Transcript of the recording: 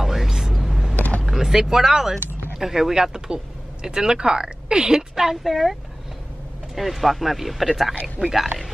I'm gonna save $4. Okay, we got the pool. It's in the car. It's back there. And it's blocking my view, but it's all right. We got it.